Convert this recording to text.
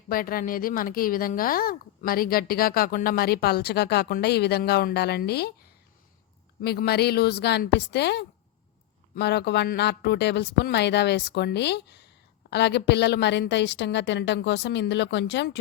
Batter అనేది మనకి ఈ విధంగా మరీ గట్టిగా కాకుండా మరీ పలచగా కాకుండా ఈ విధంగా ఉండాలండి. మీకు మరీ లూజ్గా అనిపిస్తే మరొక 1 or 2 table spoon మైదా వేసుకోండి. అలాగే పిల్లలు మరింత ఇష్టంగా తినటం కోసం ఇందులో కొంచెం